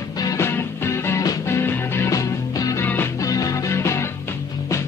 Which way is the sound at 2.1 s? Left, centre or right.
Left.